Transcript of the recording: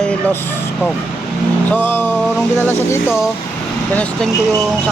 Loscom. So, nung dinala siya dito, tinesting ko yung